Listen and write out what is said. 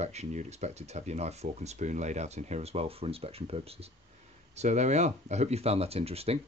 You'd expect it to have your knife, fork and spoon laid out in here as well for inspection purposes. So there we are. I hope you found that interesting.